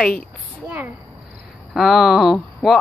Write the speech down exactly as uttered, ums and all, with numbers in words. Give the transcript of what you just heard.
Yeah. Oh, what?